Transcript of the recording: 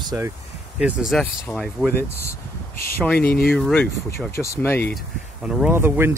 So here's the Zest Hive with its shiny new roof, which I've just made on a rather windy